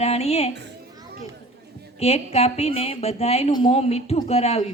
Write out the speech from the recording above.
રાણીએ cake કાપીને બધાયનું મોં મીઠું કરાવ્યું.